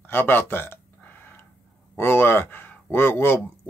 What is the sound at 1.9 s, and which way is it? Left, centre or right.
Speech, left.